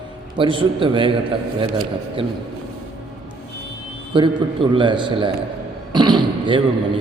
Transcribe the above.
பரிசுத்த வேதாகமத்தில் குறிப்பிட்டுள்ள சில தேவ.